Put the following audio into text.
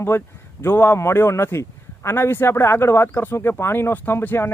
જોવા મળ્યો નથી. આના વિશે આપણે આગળ વાત કરશું કે પાણીનો સ્તંભ છે અને